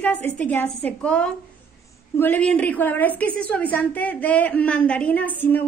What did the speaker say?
Este ya se secó. Huele bien rico. La verdad es que ese suavizante de mandarina sí me